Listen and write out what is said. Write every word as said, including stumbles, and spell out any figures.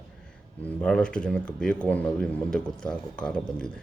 ಭಾಳಷ್ಟು ಜನಕ್ಕೆ ಬೇಕು ಅನ್ನೋದು ಇನ್ನು ಮುಂದೆ ಗೊತ್ತಾಗೋ ಕಾಲ ಬಂದಿದೆ.